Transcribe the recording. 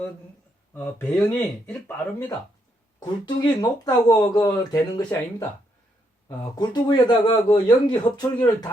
배연이 이렇게 빠릅니다. 굴뚝이 높다고 되는 것이 아닙니다. 굴뚝 위에다가 그 연기 흡출기를 다